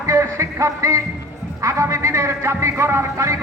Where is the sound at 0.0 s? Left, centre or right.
Right.